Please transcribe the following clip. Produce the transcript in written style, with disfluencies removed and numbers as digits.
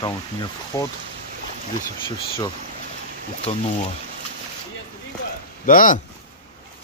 Там вот не вход. Здесь вообще все утонуло. Да?